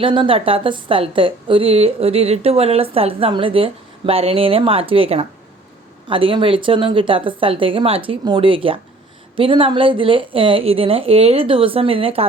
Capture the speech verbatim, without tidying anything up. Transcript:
വെയിലൊന്നും തട്ടാത്ത സ്ഥലത്ത്, ഒരു ഒരു ഇരുട്ട് പോലുള്ള സ്ഥലത്ത് നമ്മളിത് ഭരണീനെ മാറ്റി വെക്കണം. അധികം വെളിച്ചമൊന്നും കിട്ടാത്ത സ്ഥലത്തേക്ക് മാറ്റി മൂടി വയ്ക്കുക. പിന്നെ നമ്മൾ ഇതിൽ ഇതിനെ ഏഴ് ദിവസം ഇതിനെ.